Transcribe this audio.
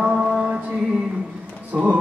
So.